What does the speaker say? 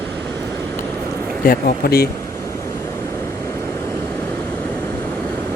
แดดออกพอดี